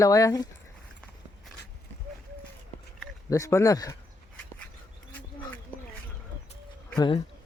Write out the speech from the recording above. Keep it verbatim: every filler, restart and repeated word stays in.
વાયા છે દસ પંદર. હે.